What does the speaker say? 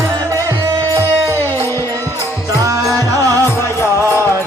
चालावया.